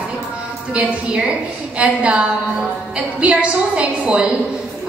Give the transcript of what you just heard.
To get here. And we are so thankful.